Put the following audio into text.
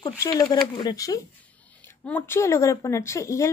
குற்றியலுகர புணர்ச்சி, முற்றியலுகர புணர்ச்சி, இயல்.